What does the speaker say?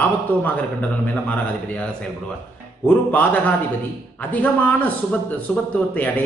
பாவத்துவமாக இருக்கின்ற நிலைமையில மாரகாதிபதியாக செயல்படுவார். ஒரு பாதகாதிபதி அதிகமான சுபத்துவத்தை அடைய.